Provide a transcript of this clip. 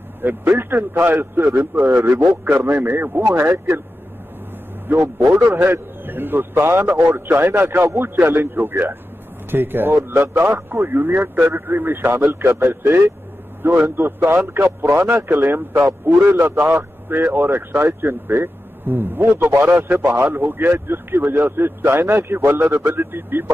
Built in था इस revoke करने में, वो है कि जो बॉर्डर है हिंदुस्तान और चाइना का, वो चैलेंज हो गया है। ठीक है। और लद्दाख को यूनियन टेरिटरी में शामिल करने से जो हिंदुस्तान का पुराना क्लेम था पूरे लद्दाख पे और अक्साई चिन पे, वो दोबारा से बहाल हो गया, जिसकी वजह से चाइना की वल्नरेबिलिटी भी।